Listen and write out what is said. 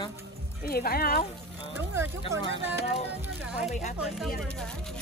Cái gì phải không? Đúng rồi, chút rồi nó ra. Nó rải, chút rồi xong rồi rải.